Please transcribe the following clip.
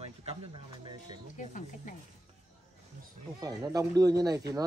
Anh cắm cho nào mày chảy. Cái khoảng cách này. Không phải nó đong đưa như này thì nó.